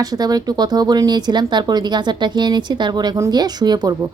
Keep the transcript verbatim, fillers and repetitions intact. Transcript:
সাথে আবার একটু কথাও বলে নিয়েছিলাম। তারপর এদিকে আচারটা খেয়ে নিচ্ছি, তারপর এখন গিয়ে শুয়ে পড়বো।